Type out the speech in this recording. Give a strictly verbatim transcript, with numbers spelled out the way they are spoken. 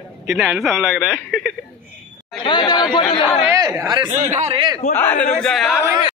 कितने हैंडसम लग रहे हैं। अरे अरे सीधा रे, अरे रुक जा यार।